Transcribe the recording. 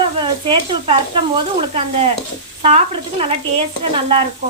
சேர்த்து பரட்டும் போது உங்களுக்கு அந்த சாப்பிட்றதுக்கு நல்லா டேஸ்ட்டாக நல்லாயிருக்கும்.